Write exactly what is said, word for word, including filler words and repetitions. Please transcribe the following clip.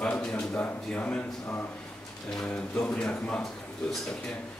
Twardy jak diament, a dobry jak matka. I to jest takie